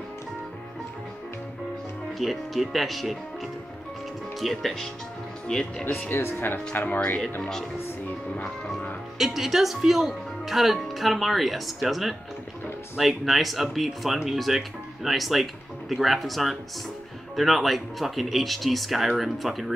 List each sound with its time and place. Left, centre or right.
2.1 s speech: centre
4.4 s speech: centre
6.0 s speech: left
9.2 s speech: centre